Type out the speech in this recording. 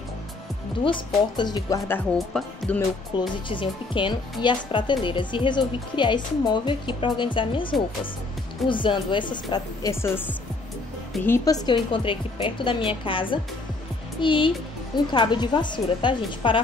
Duas portas de guarda-roupa do meu closetzinho pequeno e as prateleiras. E resolvi criar esse móvel aqui para organizar minhas roupas, usando essas ripas que eu encontrei aqui perto da minha casa e um cabo de vassoura, tá, gente? Para